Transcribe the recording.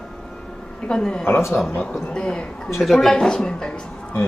이거는 밸런스가 안 맞거든. 네, 그 최적의. 온라인 하시면 됩니다. 여기서.